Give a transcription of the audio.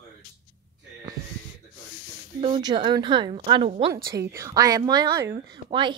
Build your own home. I don't want to. I have my own right.